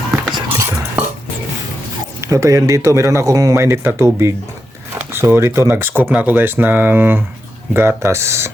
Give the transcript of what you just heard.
Dito. At ayan dito, meron akong mainit na tubig. So dito nag-scoop na ako guys ng gatas.